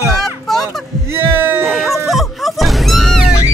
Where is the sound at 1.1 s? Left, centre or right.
Right.